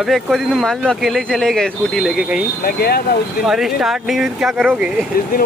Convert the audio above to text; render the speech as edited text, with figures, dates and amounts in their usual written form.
अभी एक को दिन मान लो अकेले चले गए स्कूटी लेके कहीं, मैं गया था उस दिन, और स्टार्ट नहीं हुई तो क्या करोगे? जिस दिन।